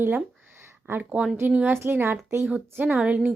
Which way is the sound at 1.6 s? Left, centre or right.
Right.